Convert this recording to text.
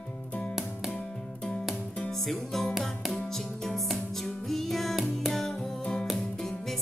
Seu Lobato tinha um sítio, ia, ia, oh, e nesse